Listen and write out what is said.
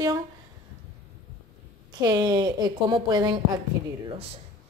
Que cómo pueden adquirirlos.